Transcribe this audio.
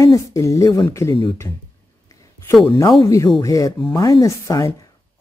Minus 11 kilonewton. So now we have here minus sign.